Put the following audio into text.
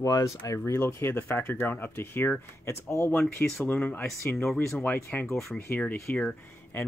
Was I relocated the factory ground up to here. It's all one piece aluminum. I see no reason why it can't go from here to here. And